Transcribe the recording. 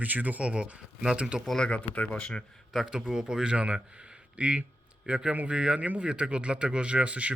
Bici duchowo. Na tym to polega tutaj właśnie. Tak to było powiedziane. I jak ja mówię, ja nie mówię tego dlatego, że ja chcę się